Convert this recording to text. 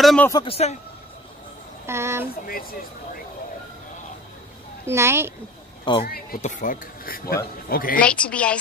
What did the motherfucker say? Night. Oh, what the fuck? What? Okay. Night to be.